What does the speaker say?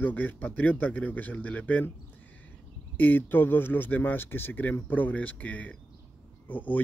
Que es patriota, creo que es el de Le Pen, y todos los demás que se creen progres, que o